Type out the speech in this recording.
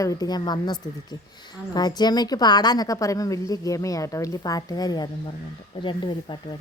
വീട്ടിൽ ഞാൻ വന്ന സ്ഥിതിക്ക് പാച്ചിയമ്മയ്ക്ക് പാടാനൊക്കെ പറയുമ്പോൾ വലിയ ഗമയാട്ടോ, വലിയ പാട്ടുകാരിയാണെന്നും പറഞ്ഞുകൊണ്ട് ഒരു രണ്ടുപേര് പാട്ട് പാടി.